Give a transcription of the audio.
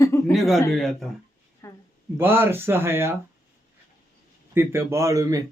निघालोय आता. बार सहाया तिथं बाळू.